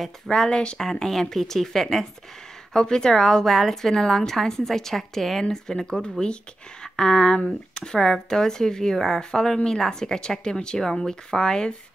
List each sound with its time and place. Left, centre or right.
0.3 s speech: centre
0.8 s speech: centre
5.4 s speech: centre